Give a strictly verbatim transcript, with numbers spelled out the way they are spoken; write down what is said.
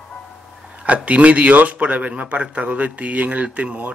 A ti, mi Dios, por haberme apartado de ti en el temor.